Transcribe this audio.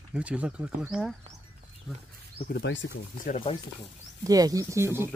Nucci, look, look, look. Huh? Look, look at the bicycle. He's got a bicycle. Yeah, he.